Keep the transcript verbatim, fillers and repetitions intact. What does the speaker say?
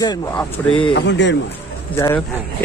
বাপরে, এখন দেড় মাস। যাই হোক।